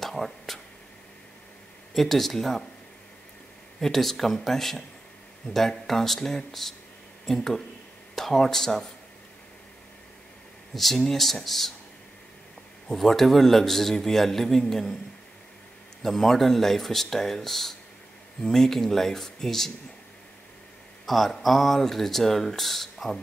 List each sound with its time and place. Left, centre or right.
0.0 s a sound: centre
2.0 s a man's voice: centre
3.8 s a man's voice: centre
10.7 s a man's voice: centre
12.8 s a man's voice: centre
16.0 s a man's voice: centre
21.0 s a man's voice: centre